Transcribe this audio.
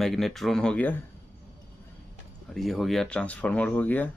Magnetron हो गया, और ये हो गया ट्रांसफार्मर हो गया।